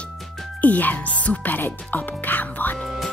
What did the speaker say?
Ilyen szuper egy apukám van.